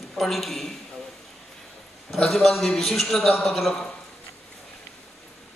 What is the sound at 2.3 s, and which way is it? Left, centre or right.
A man's voice, centre.